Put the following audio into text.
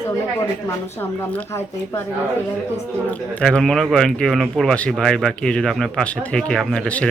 অনেক গরিব মানুষ আমরা, আমরা খাইতেই পারি না, কিভাবে কিস্তি নেবো? তো এখন মনে করেন কি কোনো প্রবাসী ভাই বা কেউ যদি আপনার পাশে থেকে আপনার একটা ছেলে।